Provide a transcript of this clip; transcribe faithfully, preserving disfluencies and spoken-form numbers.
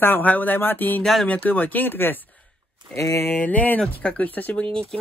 さん、おはようございます。ティーンダーのミヤクーボーイキングです。えー、例の企画、久しぶりに来